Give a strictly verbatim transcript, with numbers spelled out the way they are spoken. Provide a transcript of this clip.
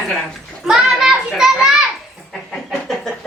मामा, चला.